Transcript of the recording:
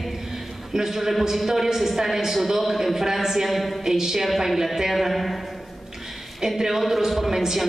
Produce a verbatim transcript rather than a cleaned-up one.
Nuestros repositorios están en Sodoc, en Francia, en Sherpa, Inglaterra, entre otros por mencionar.